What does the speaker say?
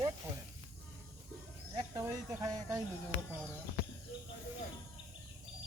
একটা বাড়িতে খাই খাইলো যে।